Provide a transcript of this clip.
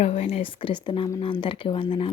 ప్రభువైన యేసుక్రీస్తు నామమున అందరికీ వందనాలు.